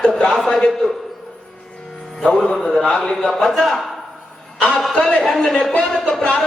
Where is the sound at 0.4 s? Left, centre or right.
Left.